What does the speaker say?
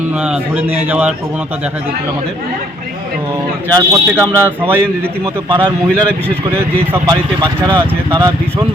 ধরে নিয়ে যাওয়ার প্রবণতা দেখা দিয়েছিল আমাদের। তো যার পর থেকে আমরা সবাই রীতিমতো পাড়ার মহিলারা, বিশেষ করে যে সব বাড়িতে বাচ্চারা আছে, তারা ভীষণ।